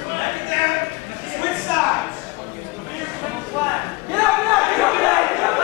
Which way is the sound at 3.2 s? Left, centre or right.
Centre.